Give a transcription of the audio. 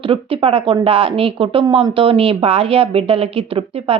తృప్తి పడకుండా నీ కుటుంబంతో నీ భార్య బిడ్డలకి తృప్తి.